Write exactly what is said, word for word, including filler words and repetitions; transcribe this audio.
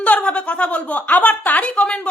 সুন্দরভাবে কথা বলবো, আবার তারই কমেন্ট।